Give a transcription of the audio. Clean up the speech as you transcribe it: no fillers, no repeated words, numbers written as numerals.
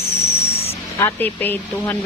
Ate paid 200.